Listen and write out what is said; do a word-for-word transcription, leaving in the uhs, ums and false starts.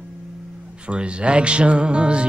For his actions.